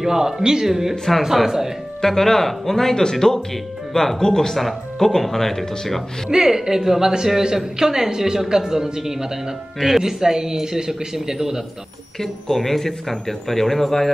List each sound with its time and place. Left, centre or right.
0.0 s a man's voice: centre
0.7 s speech: centre
2.0 s speech: centre
6.3 s a man's voice: centre
12.2 s speech: centre